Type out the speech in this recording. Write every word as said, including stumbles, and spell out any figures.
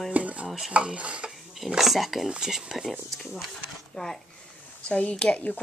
Moment, I'll show you in a second, just putting it all together. Right, so you get your